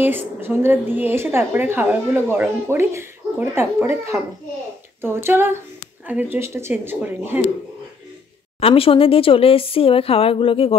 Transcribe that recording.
সন্ধ্যেটা দিয়ে এসে তারপরে খাবারগুলো গরম করি, করে তারপরে খাবো। তো চলো আগে ড্রেসটা চেঞ্জ করে নিই। হ্যাঁ, আমি সন্ধ্যে দিয়ে চলে এসেছি, এবার খাবারগুলোকে।